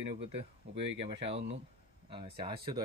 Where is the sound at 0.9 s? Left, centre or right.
Right.